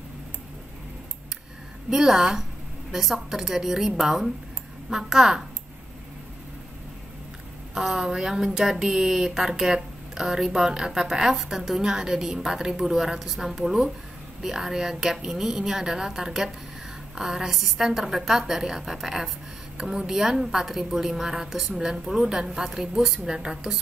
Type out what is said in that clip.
Bila besok terjadi rebound, maka yang menjadi target rebound LPPF tentunya ada di 4260 di area gap ini. Ini adalah target resisten terdekat dari LPPF. Kemudian 4590 dan 4900.